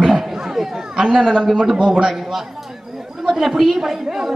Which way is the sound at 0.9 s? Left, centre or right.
Centre.